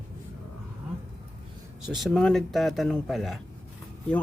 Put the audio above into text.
So sa mga nagtatanong pala, yung